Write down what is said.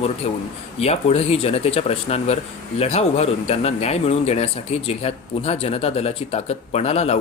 ठेवून यापुढेही जनतेच्या प्रश्नांवर लढा उभारून त्यांना न्याय मिळवून देण्यासाठी जिल्ह्यात पुन्हा जनता दलाची ताकद पणाला लावू.